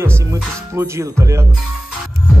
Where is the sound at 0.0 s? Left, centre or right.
Centre.